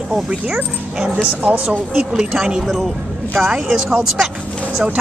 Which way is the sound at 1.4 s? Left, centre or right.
Right.